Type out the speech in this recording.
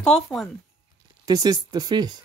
Fourth one. This is the fifth.